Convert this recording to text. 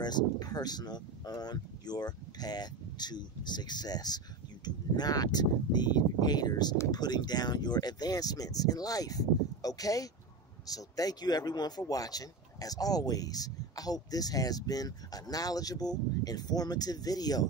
Personal on your path to success. You do not need haters putting down your advancements in life, okay? So thank you everyone for watching. As always, I hope this has been a knowledgeable, informative video.